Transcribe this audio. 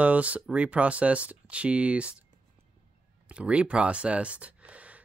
Reprocessed cheese. Reprocessed.